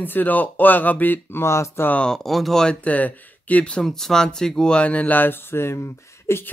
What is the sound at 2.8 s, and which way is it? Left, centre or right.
Speech, left.